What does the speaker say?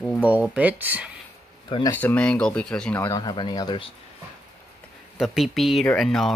Lolbit. Put next to Mangle because, you know, I don't have any others. The Pee Pee Eater and no